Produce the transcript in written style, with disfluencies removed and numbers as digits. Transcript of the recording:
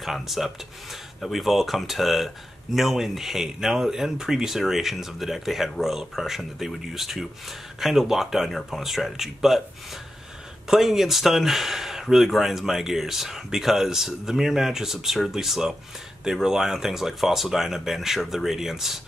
Concept that we've all come to know and hate. Now, in previous iterations of the deck, they had Royal Oppression that they would use to kind of lock down your opponent's strategy. But playing against Stun really grinds my gears because the mirror match is absurdly slow. They rely on things like Fossil Dyna, Banisher of the Radiance.